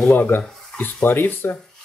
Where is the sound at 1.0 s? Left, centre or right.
Left.